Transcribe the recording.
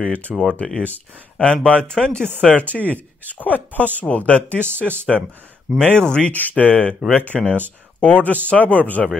Toward the east. And by 2030, it's quite possible that this system may reach the Reykjanes or the suburbs of it.